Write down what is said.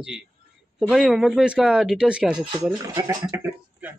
जी। तो भाई मोहम्मद भाई, इसका डिटेल्स क्या है सबसे पहले?